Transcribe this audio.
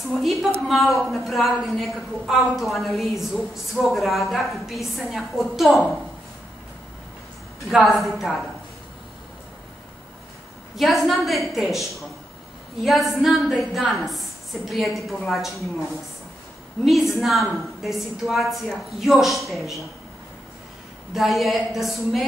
Smo ipak malo napravili nekakvu autoanalizu svog rada i pisanja o tom gazdi tada. Ja znam da je teško. Ja znam da i danas se prijeti povlačenjem oglasa. Mi znamo da je situacija još teža. Da su